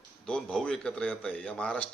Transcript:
दोन भाऊ एकत्र येत आहे. या महाराष्ट्र.